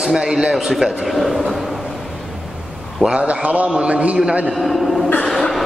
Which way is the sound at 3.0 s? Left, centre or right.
Right.